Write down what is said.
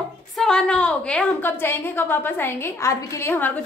9:15 हो गए, हम कब जाएंगे कब वापस आएंगे? आरवी के लिए हमारे को।